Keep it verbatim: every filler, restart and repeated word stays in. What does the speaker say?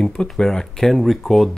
Input where I can record.